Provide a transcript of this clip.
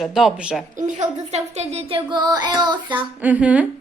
Dobrze. I Michał dostał wtedy tego EOSa. Mhm.